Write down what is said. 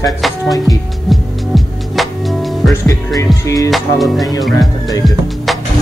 Texas Twinkie. Brisket cream cheese, jalapeno wrap, and bacon.